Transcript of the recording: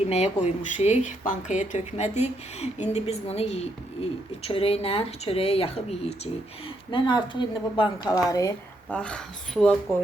Yeməyə qoymuşuq, bankaya tökmədik. İndi biz bunu çörəklə, çörəyə yaxıb yeyəcəyik. Mən artıq indi bu bankaları bax suya qoyuram.